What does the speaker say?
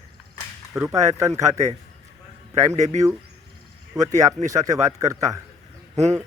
રૂપાયતન ખાતે prime debut વતી આપની સાથે વાત કરતા હું.